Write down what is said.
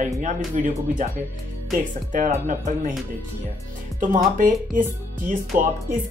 हुई हैं, आप इस वीडियो को भी जाके देख सकते हैं अगर आपने अब तक नहीं देखी है। तो वहाँ पे इस चीज़ को आप इस